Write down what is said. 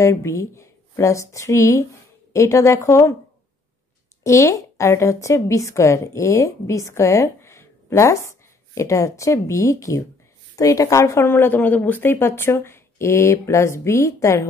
B plus three, এটা দেখো এ আর এটা হচ্ছে B square, A B square plus এটা হচ্ছে বি কিউব। তো এটা কার ফর্মুলা তোমরা তো বুঝতেই পারছো, এ প্লাস বি তার।